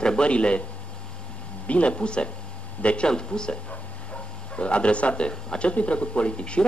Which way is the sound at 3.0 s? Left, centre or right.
Left.